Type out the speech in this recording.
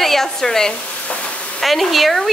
Yesterday. And here we